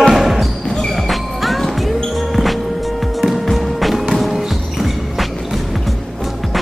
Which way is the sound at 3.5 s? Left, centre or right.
Centre.